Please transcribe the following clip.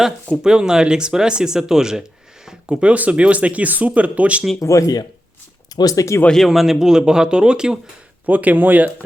Купив на Аліекспресі це теж. Купив собі ось такі супер точні ваги. Ось такі ваги в мене були багато років, поки моя.